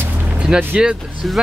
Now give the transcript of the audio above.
Puis notre guide, Sylvain.